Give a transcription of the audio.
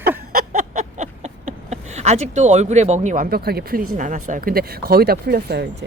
아직도 얼굴에 멍이 완벽하게 풀리진 않았어요. 근데 거의 다 풀렸어요, 이제.